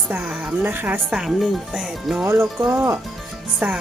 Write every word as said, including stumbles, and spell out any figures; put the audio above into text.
สามนะคะ สามหนึ่งแปด เนาะแล้วก็